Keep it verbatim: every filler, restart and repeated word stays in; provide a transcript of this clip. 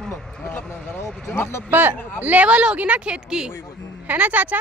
मतलब लेवल होगी ना खेत की, है ना चाचा?